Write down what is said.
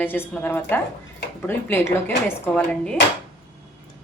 చేసుకున్న తర్వాత ఇప్పుడు ఈ ప్లేట్లోకి వేసుకోవాలండి.